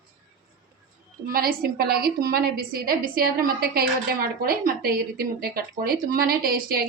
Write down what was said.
ತುಂಬಾ ಸಿಂಪಲಾಗಿ, ತುಂಬಾ ಬಿಸಿ ಇದೆ. ಬಿಸಿ ಆದರೆ ಮತ್ತೆ ಕೈ ಒದ್ದೆ ಮಾಡ್ಕೊಳ್ಳಿ, ಮತ್ತೆ ಈ ರೀತಿ ಮುದ್ದೆ ಕಟ್ಕೊಳ್ಳಿ. ತುಂಬಾ ಟೇಸ್ಟಿಯಾಗಿ.